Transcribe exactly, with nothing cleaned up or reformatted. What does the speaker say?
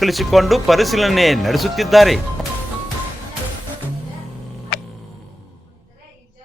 ದಾಖಲಿಸಿಕೊಂಡು ಪರಿಶೀಲನೆ ನಡೆಸುತ್ತಿದ್ದಾರೆ.